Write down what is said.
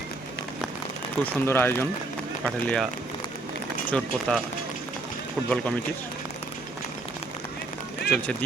খুব সুন্দর আয়োজন কাঠালিয়া চোরপোতা ফুটবল কমিটির চলছে।